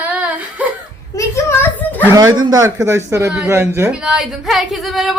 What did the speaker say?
Mickey Mouse'un Günaydın da arkadaşlara bir bence. Günaydın. Herkese merhaba.